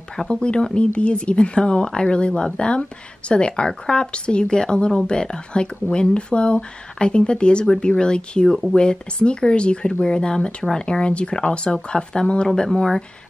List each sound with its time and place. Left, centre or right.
0.1 s speech: centre